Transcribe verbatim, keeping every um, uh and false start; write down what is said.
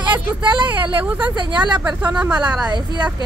Es que a usted le, le gusta enseñarle a personas malagradecidas que